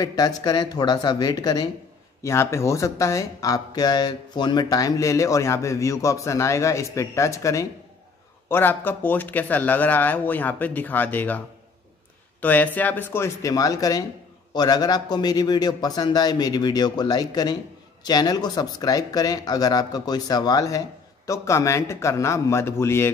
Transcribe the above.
Touch करें, थोड़ा सा वेट करें, यहाँ पे हो सकता है आपके फ़ोन में टाइम ले ले और यहाँ पे व्यू का ऑप्शन आएगा, इस पर टच करें और आपका पोस्ट कैसा लग रहा है वो यहाँ पे दिखा देगा। तो ऐसे आप इसको इस्तेमाल करें। और अगर आपको मेरी वीडियो पसंद आए, मेरी वीडियो को लाइक करें, चैनल को सब्सक्राइब करें। अगर आपका कोई सवाल है तो कमेंट करना मत भूलिएगा।